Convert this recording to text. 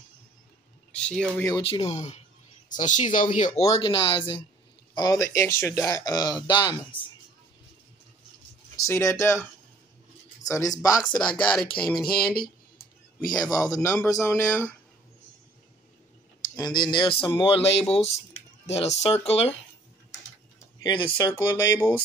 She over here, what you doing? So she's over here organizing all the extra diamonds. See that there? So this box that I got, it came in handy. We have all the numbers on there. And then there's some more labels that are circular. Here are the circular labels.